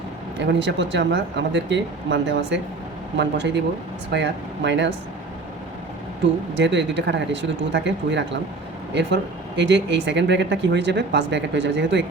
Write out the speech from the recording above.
এখন হিসাব হচ্ছে আমাদেরকে মান দেওয়া আছে, মান বসাই দিব, square minus two, যেহেতু এই দুইটা কাটাকাটি শুধু টু থাকে, টুই রাখলাম। এরপর এই যে এই সেকেন্ড ব্র্যাকেটটা কী হয়ে যাবে? ফার্স্ট ব্র্যাকেট হয়ে যাবে, যেহেতু।